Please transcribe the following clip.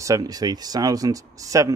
73,7.